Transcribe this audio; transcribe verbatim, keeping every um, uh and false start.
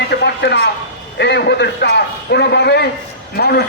দিতে পারছে না। এই উপদেষ্টা কোনোভাবেই মানুষ।